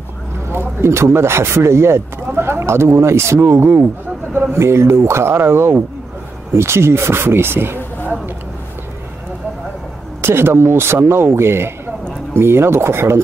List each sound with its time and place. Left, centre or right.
0.5 s speech: right
10.2 s a man's voice: right